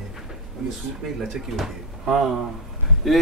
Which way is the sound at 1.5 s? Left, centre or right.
Centre.